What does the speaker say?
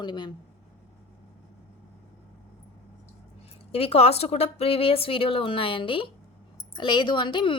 Ma'am. ఇవి cost కూడా previous వీడియోలో ఉన్నాయండి. లేదు అంటే.